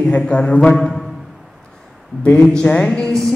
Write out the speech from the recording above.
है करवट, बेचैनी सी।